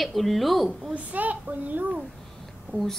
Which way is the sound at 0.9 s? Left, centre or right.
Right.